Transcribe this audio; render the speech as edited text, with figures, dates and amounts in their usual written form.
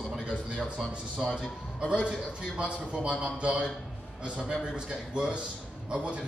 The money goes to the Alzheimer's Society. I wrote it a few months before my mum died, as her memory was getting worse. I wanted